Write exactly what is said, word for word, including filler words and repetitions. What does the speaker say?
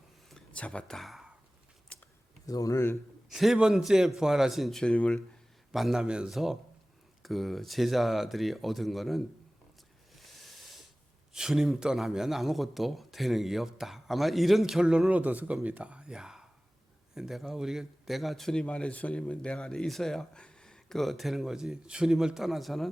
잡았다. 그래서 오늘 세 번째 부활하신 주님을 만나면서 그 제자들이 얻은 거는 주님 떠나면 아무것도 되는 게 없다. 아마 이런 결론을 얻었을 겁니다. 야, 내가 우리가 내가 주님 안에 주님은 내가 안에 있어야 그 되는 거지. 주님을 떠나서는.